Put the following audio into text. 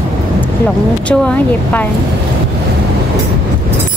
Lỏng chua gì bài.